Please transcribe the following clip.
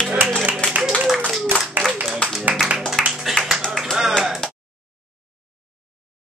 Thank you very much.